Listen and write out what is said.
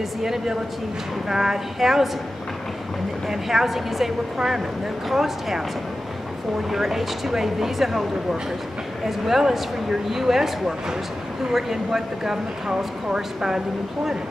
Is the inability to provide housing, and housing is a requirement, no cost housing, for your H-2A visa holder workers, as well as for your U.S. workers who are in what the government calls corresponding employment.